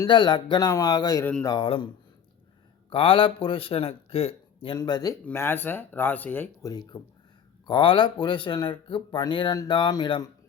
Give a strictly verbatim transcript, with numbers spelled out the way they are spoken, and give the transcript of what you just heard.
எந்த லக்னமாக இருந்தாலும் காலபுருஷனுக்கு என்பது மேச ராசியை குறிக்கும். காலபுருஷனுக்கு பனிரெண்டாம் இடம்.